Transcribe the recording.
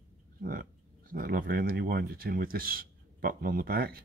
Isn't that lovely? And then you wind it in with this button on the back.